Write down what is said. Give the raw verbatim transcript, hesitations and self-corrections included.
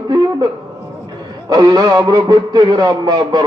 দিও না। আল্লাহ, আমরা প্রত্যেকের আম্মা আব্বার।